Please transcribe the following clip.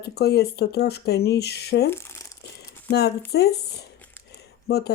Tylko jest to troszkę niższy narcyz, bo ta